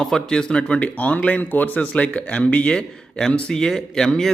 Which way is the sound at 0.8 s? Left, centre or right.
Left.